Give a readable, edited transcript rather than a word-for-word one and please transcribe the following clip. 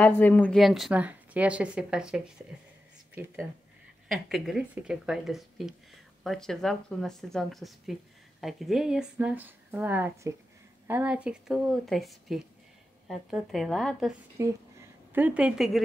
Bardzo mu wdzięczna. Cieszę się, patrz, jak śpi ten tygrysik, jak fajnie śpi. Oczy zamknął na siedząco śpi. A gdzie jest nasz Lacik? A Lacik tutaj śpi. A tutaj Lada śpi. Tutaj tygrysik.